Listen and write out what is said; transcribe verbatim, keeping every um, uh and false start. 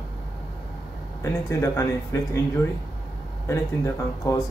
Anything that can inflict injury, anything that can cause.